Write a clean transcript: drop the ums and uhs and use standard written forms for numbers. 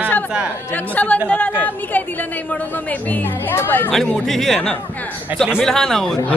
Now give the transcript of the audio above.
रक्षाबंधनाला मी काही दिलं नाही म्हणून मग मे बी दिलं पाहिजे. आणि मोठी ही आहे ना, So आम्ही लहान आहोत.